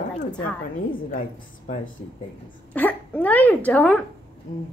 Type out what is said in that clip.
Like it's hot. Japanese like spicy things. No, you don't.